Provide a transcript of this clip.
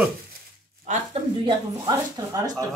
Attım dünya tuzu, karıştır karıştır.